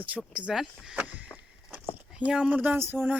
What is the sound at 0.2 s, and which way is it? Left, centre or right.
Speech, centre.